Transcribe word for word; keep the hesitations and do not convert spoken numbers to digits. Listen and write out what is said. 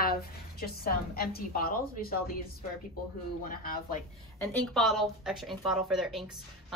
Have just some empty bottles. We sell these for people who want to have like an ink bottle, extra ink bottle for their inks.